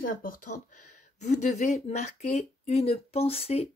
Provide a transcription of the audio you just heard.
Importante, vous devez marquer une pensée.